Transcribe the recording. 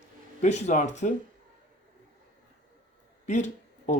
500 artı 1.